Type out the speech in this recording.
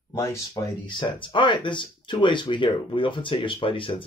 My spidey sense. All right, there's two ways we hear it. We often say your spidey sense.